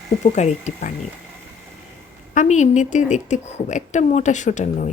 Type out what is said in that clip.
উপকারী একটি পানীয়। আমি এমনিতেই দেখতে খুব একটা মোটা সোটা নই।